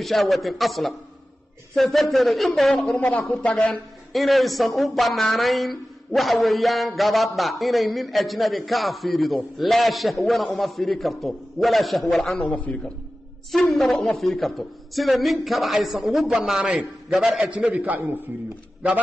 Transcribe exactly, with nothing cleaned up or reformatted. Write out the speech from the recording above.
Shahwatin aslan. Sidaas darteeda in badan culummadan ku tageen inaysan u bannaanayn waxa weeyaan gabadha inay nin ajnabi ka fiirido, laa shahwana uma fiiri karto, walaa shahwa la-aanna uma fiiri karto, sinaba uma fiiri karto, sida ninkaba aysan ugu bannaanayn gabarh ajnabi kaa inuu fiiriyo.